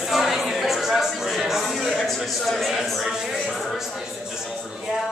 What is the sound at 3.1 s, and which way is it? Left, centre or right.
Music, centre.